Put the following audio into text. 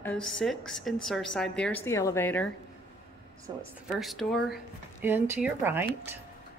06 in Surfside. There's the elevator. So it's the first door in to your right.